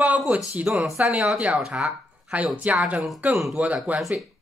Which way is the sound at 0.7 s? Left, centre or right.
Right.